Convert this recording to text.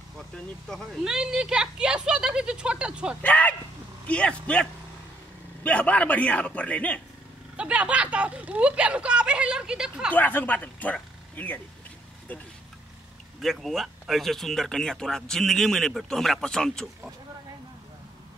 कते नीक त है। नहीं नीक है, केसो देखै छी छोटे छोट। केस पे व्यवहार बढ़िया आबे पड़लै ने। तो व्यवहार तो ऊ पेन के आबे है लड़की देख। तोरा सब बात छोड़ा, इंडिया देख देख बुआ, ऐसे सुंदर कन्या तोरा जिंदगी में नहीं भेटतो, हमरा पसंद छौ।